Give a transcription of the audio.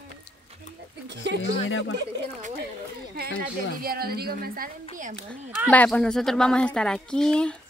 Sí, mira, pues. Las de Olivia Rodrigo me salen bien bonitas. Vaya, pues nosotros vamos a estar aquí.